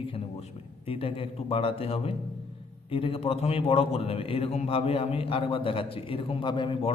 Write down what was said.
এইখানে বসবে। এইটাকে একটু বাড়াতে হবে, এইটাকে প্রথমেই বড় করে নেবে। এরকমভাবে আমি আরেকবার দেখাচ্ছি, এরকমভাবে আমি বড়।